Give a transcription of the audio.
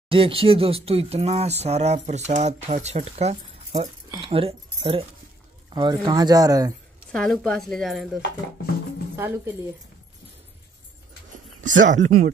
देखिए दोस्तों इतना सारा प्रसाद था छठ का। और अरे अरे और कहाँ जा रहा है? सालू पास ले जा रहे हैं दोस्तों, सालू के लिए। सालू।